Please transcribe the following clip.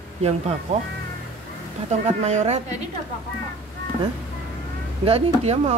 Yang bakoh apa tongkat mayoret? Ya, ini udah bakoh kok. Hah? Enggak, ini dia mau.